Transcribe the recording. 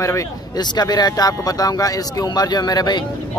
मेरे भाई, इसका भी रेट आपको बताऊंगा। इसकी उम्र जो है मेरे भाई।